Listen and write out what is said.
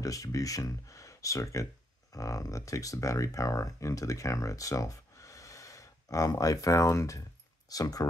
Distribution circuit that takes the battery power into the camera itself. I found some